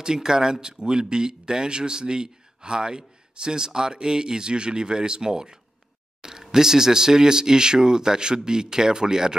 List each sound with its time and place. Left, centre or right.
0.0 s speech: right